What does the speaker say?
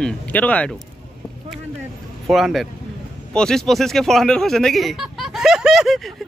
কেইটকা এইটো? 400। 25 25কৈ 400 হৈছে নেকি?